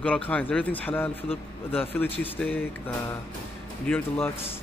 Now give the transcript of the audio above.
Got all kinds. Everything's halal. The Philly cheesesteak, the New York Deluxe.